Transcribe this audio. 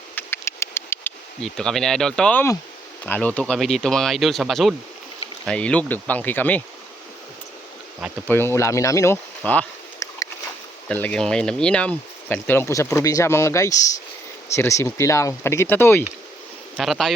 Dito kami ni Idol Tom. Naluto kami dito, mga idol, sa basod. Ay ilog, nagpangki kami. Ito po yung ulamin namin, oh. Ah. Talagang mainam-inam. Ganito lang po sa probinsya, mga guys. Sir simple lang. Padikit na to, eh. Tara tayo.